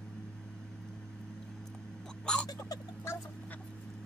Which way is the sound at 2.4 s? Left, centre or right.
Left.